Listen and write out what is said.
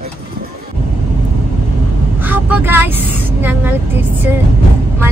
അപ്പൊ ഗായ്സ്, ഞങ്ങൾ തിരിച്ച്.